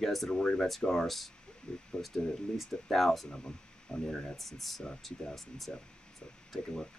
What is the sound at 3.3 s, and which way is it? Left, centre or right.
Speech, left.